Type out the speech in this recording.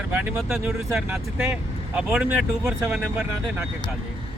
బండి మొత్తం చూడు సార్, నచ్చితే ఆ బోర్డు మీద 247 నెంబర్ నాదే, నాకే కాల్ చేయండి.